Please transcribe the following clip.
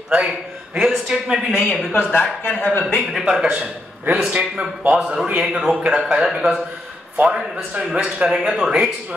Right. Real estate में भी नहीं है, because that can have a big repercussion. Real estate में बहुत जरूरी है कि रोक के रखा जाए, because foreign investor invest करेंगे तो रेट्स जो